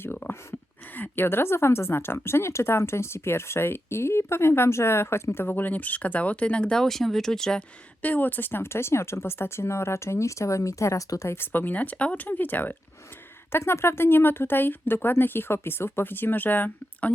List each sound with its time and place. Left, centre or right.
0.0 s a sound: left
0.9 s speech: left; by 7.6 s centre
8.0 s speech: left
11.5 s speech: left
13.5 s speech: left